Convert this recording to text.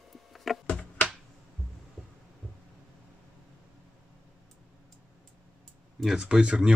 Нет, спейсер не